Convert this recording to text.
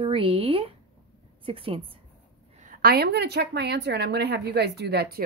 3/16. I am going to check my answer, and I'm going to have you guys do that too.